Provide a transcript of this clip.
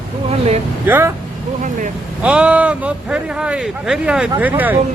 200. Yeah? 200. 아, no, very high, very high, very high.